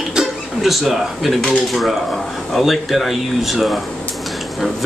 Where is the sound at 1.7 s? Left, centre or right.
Centre.